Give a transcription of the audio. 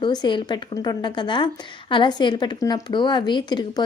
Sale పెట్టుకుంటుంటాం కదా, అలా sale పెట్టుకున్నప్పుడు అవి తిరిగిపోతూ.